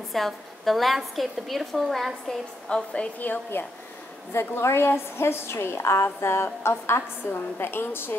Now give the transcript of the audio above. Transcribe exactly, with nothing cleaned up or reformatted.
Itself, the landscape, the beautiful landscapes of Ethiopia, the glorious history of the of Aksum, the ancient.